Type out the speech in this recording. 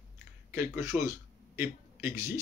Quelque chose existe.